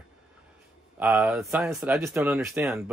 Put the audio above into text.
Science that I just don't understand.